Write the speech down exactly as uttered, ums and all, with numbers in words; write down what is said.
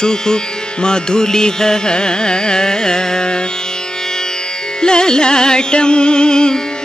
मधुलिहः। ललाटं।